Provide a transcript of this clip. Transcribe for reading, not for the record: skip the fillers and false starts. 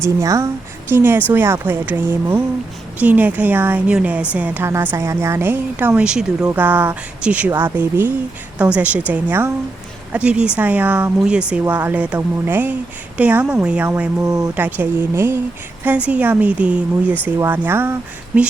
ကြီးများပြည်နယ်အစိုးရအဖွဲ့အတွင်းရေးမှူးပြည်နယ်ခရိုင်မြို့နယ်အဆင့်ဌာနဆိုင်ရာများနဲ့တာဝန်ရှိသူတို့ကကြည့်ရှုအားပေးပြီး38ကြိမ်မြောက်အပြည်ပြည်ဆိုင်ရာမူးယစ်ဆေးဝါးအလွဲသုံးမှုနဲ့တရားမဝင်ရောင်းဝယ်မှုတိုက်ဖျက်ရေးနှင့်ဖမ်းဆီးရမိသည့်မူးယစ်ဆေးဝါးများမီး